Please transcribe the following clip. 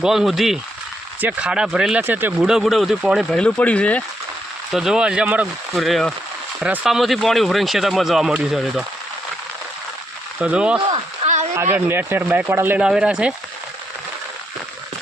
ગામ સુધી જે ખાડા ભરેલા છે તે ગુડો ગુડો સુધી પાણી ભરેલું પડ્યું છે. તો જુઓ, આજે અમારા રસ્તામાંથી પાણી ઉભરીને ખેતરમાં જવા મળ્યું છે હવે તો. તો જુઓ, આગળ નેટ નેટ બાઇકવાળા લઈને આવેલા છે.